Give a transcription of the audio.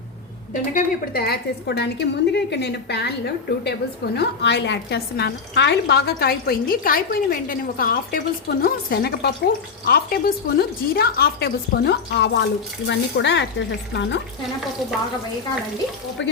దొండకాయ వేపుడు తయారు చేసుకోవడానికి ముందుగా ఇక్కడ నేను ప్యాన్లో 2 table spoon oil add చేస్తున్నాను. ఆయిల్ బాగా కాగిపోయింది. కాగిపోయిన వెంటనే ఒక half table spoon శనగపప్పు, half table spoon జీరా, half table spoon ఆవాలు ఇవన్నీ కూడా యాడ్ చేసేస్తున్నాను. శనగపప్పు బాగా వేగాలండి. పోపు.